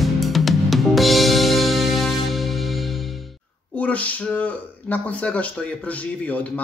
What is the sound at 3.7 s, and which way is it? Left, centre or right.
Speech, left.